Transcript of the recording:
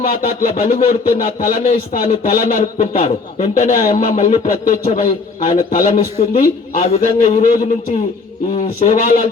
మాత అట్లా బలి కోరితే నా తలనే ఇస్తా అని తల నరుక్కుంటాడు. వెంటనే ఆ అమ్మ మళ్ళీ ప్రత్యక్షమై ఆయన తలనిస్తుంది. ఆ విధంగా ఈ రోజు నుంచి ఈ సేవాలాల్.